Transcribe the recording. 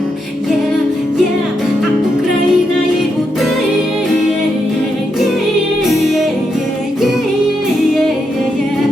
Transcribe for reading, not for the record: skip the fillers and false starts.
Є, є, а Україна є буде, є, є, є, є, є, є, є, є.